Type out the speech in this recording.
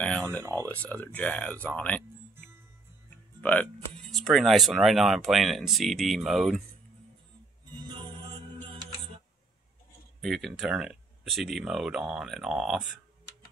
Sound and all this other jazz on it. But it's a pretty nice one. Right now I'm playing it in CD mode. You can turn it CD mode on and off.